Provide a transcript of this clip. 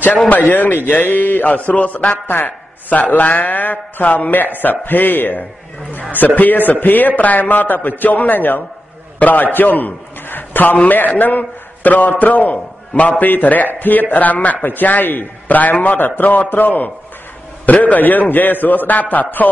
ចឹងបើយើងនិយាយឲ្យស្រួលស្ដាប់ថា សាលាធម្មសភា សភា សភាប្រែមកតែប្រជុំណាញោម ប្រជុំ។ ធម្មៈនឹងត្រត្រង់មកពីធរៈធាតរមបច្ច័យ ប្រែមកតែត្រត្រង់ ឬក៏យើងនិយាយស្រួលស្ដាប់ថាធ